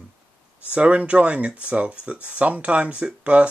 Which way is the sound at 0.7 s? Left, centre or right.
Right.